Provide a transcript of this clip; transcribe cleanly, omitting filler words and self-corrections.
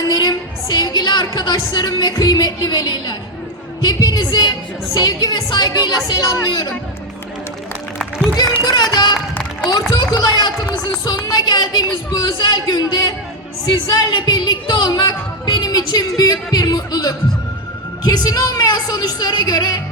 Öğretmenlerim, sevgili arkadaşlarım ve kıymetli veliler. Hepinizi sevgi ve saygıyla selamlıyorum. Bugün burada ortaokul hayatımızın sonuna geldiğimiz bu özel günde sizlerle birlikte olmak benim için büyük bir mutluluk. Kesin olmayan sonuçlara göre.